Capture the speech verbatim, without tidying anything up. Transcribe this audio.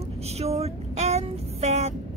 Short and fat.